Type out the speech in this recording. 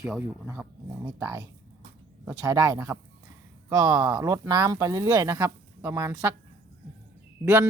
ขียวอยู่นะครับ ยังไม่ตาย ก็ใช้ได้นะครับ ก็รดน้ำไปเรื่อยๆนะครับ ประมาณสัก เดือน